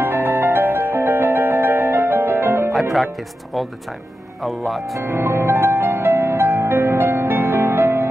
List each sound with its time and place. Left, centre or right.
0.0 s music: right
2.7 s music: centre
4.4 s speech: centre
4.9 s music: right